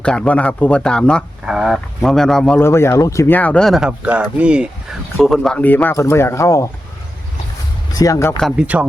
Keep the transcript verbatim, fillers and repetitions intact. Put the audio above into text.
กาสว่านะครับ ผู้มาตามเนาะ ครับ หมอแม่นว่าหมอรวยบ่อยากลงคลิปยาวเด้อนะครับก็มีผู้เพิ่นหวังดีมากเพิ่นบ่อยากเข้า เสี่ยงกับการปิดช่อง